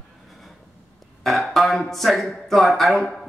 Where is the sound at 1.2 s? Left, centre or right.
Centre.